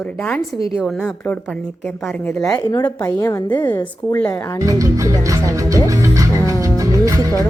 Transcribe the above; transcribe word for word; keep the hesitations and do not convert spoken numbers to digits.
ஒரு dance video ஒன்று upload பண்ணியிருக்கேன் பாருங்கள். இதில் என்னோடய பையன் வந்து ஸ்கூலில் ஆனுவல் டேக்கு டான்ஸ் ஆடினது மியூசிக்கோட.